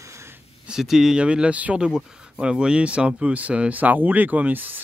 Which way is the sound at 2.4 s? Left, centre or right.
Centre.